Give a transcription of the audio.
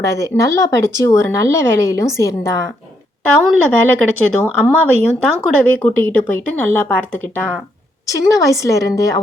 நல்லா படித்து ஒரு நல்ல வேலையிலும் சேர்ந்தான். டவுனில் வேலை கிடைச்சதும் அம்மாவையும் தான் கூடவே கூட்டிக்கிட்டு போயிட்டு நல்லா பார்த்துக்கிட்டான். சின்ன வயசுல இருந்து.